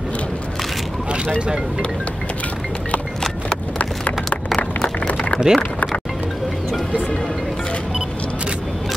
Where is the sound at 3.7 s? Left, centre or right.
Left.